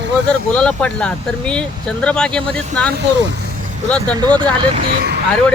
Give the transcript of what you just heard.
जर गुलाला पडला तर मी चंद्रभागेमध्ये स्नान करून तुला दंडवत घालत की आरेवाडी.